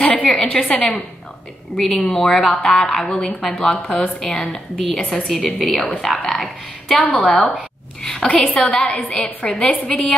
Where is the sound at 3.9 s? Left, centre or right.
Left.